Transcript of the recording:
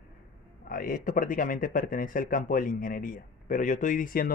Esto prácticamente pertenece al campo de la ingeniería, pero yo estoy diciendo